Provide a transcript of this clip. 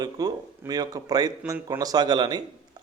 వరకు మీ యొక్క ప్రయత్నం కొనసాగాలని.